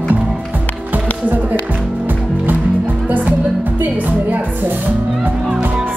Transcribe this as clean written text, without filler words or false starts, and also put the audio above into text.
Я бы сказала, такая настольно-теннисная реакция.